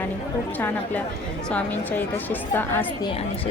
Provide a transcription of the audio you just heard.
आणि खूप छान आपल्या स्वामींच्या इथं शिस्त असते आणि.